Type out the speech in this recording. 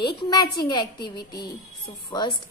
Take matching activity. So first